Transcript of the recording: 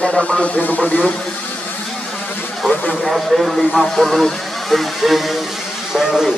Menuju ke podium untuk SE 50 cc seri.